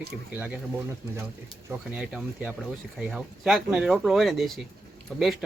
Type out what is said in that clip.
ફીકી ફીકી લાગે છે, બહુ નથી મજા આવતી. ચોખાની આઈટમથી આપણે ઓછી ખાઈ હાવ. શાક ને રોટલો હોય ને દેશી તો બેસ્ટ.